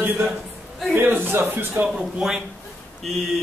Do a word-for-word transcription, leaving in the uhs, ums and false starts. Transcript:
Vida, pelos desafios que ela propõe e.